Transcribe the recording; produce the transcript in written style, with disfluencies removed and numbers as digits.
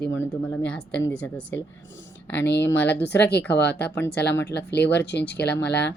म्हणून तुम्हाला मी हसताना दिसत असेल. आणि मला दुसरा केक हवा होता, पण चला म्हटलं फ्लेवर चेंज केला मला.